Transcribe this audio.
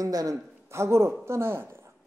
죽는다는 각오로 떠나야 돼요.